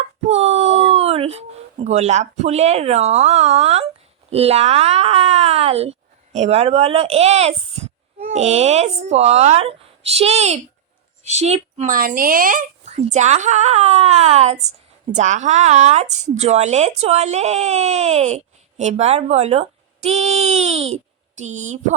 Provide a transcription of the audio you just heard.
ফুল। গোলাপ ফুলের রং লাল। এবার বলো S. S for ship. Ship মানে জাহাজ। জাহাজ জলে চলে। এবার বলো টি। টি।